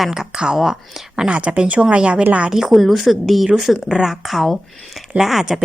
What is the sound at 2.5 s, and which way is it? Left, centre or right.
Speech, centre.